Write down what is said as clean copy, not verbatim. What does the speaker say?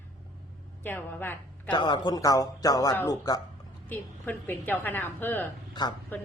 เจ้าอาวาส เจ้าอาวาสคนเก่า เจ้าอาวาสรูปเก่า ที่เพิ่นเป็นเจ้าคณะอำเภอ ครับ เพิ่น